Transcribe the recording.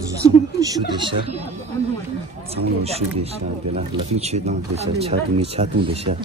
ཚང་མ་བཞུགས་བསྡད་ཤག་ཚང་མ་བཞུགས་བསྡད་ཤག་དེ་ལ་ལ་ཕིང་མཆོད་གནང་བསྡད་ཤག་ཇ་འཐུང་མི་ཇ་འཐུང་བསྡད་ཤག།